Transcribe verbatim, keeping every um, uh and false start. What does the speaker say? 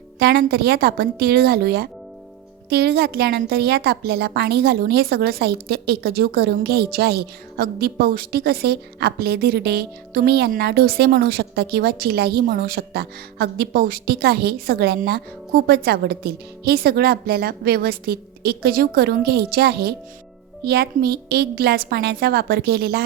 त्यानंतर यात आपण तीळ घालूया. तीळ घातल्यानंतर यात आपल्याला पाणी घालून हे सगळं साहित्य एकजीव करून घ्यायचे आहे. अगदी पौष्टिक असे आपले धिरडे, तुम्ही यांना डोसे म्हणू शकता किंवा चिलाही म्हणू शकता. अगदी पौष्टिक आहे, सगळ्यांना खूपच आवडतील. हे सगळं आपल्याला व्यवस्थित एकजीव करून घ्यायचे आहे. यात मी एक ग्लास पाण्याचा वापर केलेला.